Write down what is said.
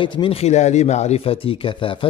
من خلال معرفة كثافة.